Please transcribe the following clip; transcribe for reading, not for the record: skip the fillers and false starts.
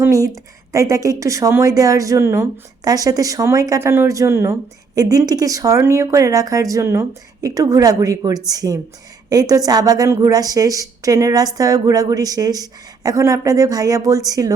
ঈদ, তাই তাকে একটু সময় দেওয়ার জন্য, তার সাথে সময় কাটানোর জন্য, এই দিনটিকে স্মরণীয় করে রাখার জন্য একটু ঘোরাঘুরি করছি। এই তো চা বাগান ঘোরা শেষ, ট্রেনের রাস্তায় ঘোরাঘুরি শেষ। এখন আপনাদের ভাইয়া বলছিল।